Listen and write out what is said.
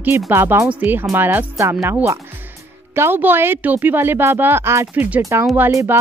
के बाबाओं से हमारा सामना हुआ। काउबॉय टोपी वाले बाबा, 8 फीट जटाओं वाले बाबा।